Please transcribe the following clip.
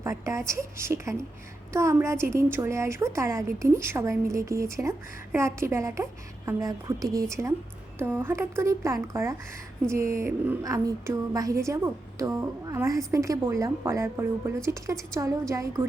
পাড়টা আছে সেখানে। তো আমরা যেদিন চলে আসবো তার আগের দিনই সবাই মিলে গিয়েছিলাম। রাত্রিবেলাটায় আমরা ঘুরতে গিয়েছিলাম। তো হঠাৎ করেই প্ল্যান করা যে আমি একটু বাইরে যাব। তো আমার হাজব্যান্ডকে বললাম, বলার পরে ও বললো যে ঠিক আছে চলো যাই ঘুরে।